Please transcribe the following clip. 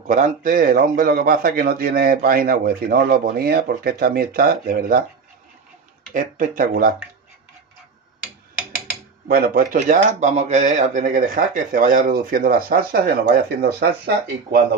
Edulcorante, el hombre lo que pasa es que no tiene página web, si no lo ponía, porque esta a mí está, de verdad, espectacular. Bueno, pues esto ya vamos a tener que dejar que se vaya reduciendo la salsa, se nos vaya haciendo salsa, y cuando